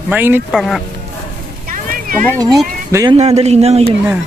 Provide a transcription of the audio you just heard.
Mainit pa nga. Mainit. Ngayon na, dali na, ngayon na.